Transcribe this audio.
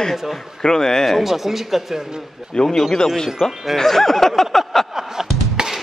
그러네. 공식 같은. 여기다 붙일까? 네.